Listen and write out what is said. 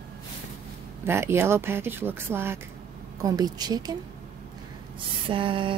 That yellow package looks like gonna be chicken. So.